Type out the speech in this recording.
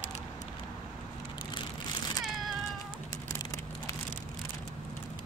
(no speech)